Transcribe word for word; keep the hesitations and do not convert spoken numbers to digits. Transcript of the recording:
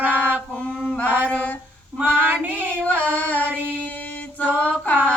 कुंभार मांडीवरी चोखा.